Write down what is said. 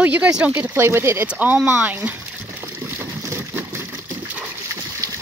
You guys don't get to play with it. It's all mine.